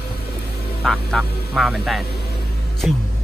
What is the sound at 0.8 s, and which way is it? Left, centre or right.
Music, centre.